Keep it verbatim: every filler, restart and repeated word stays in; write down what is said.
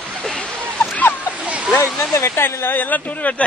ഇന്നത്തെ വെട്ടാനില്ല, എല്ലാ ടൂറും വെട്ടാ.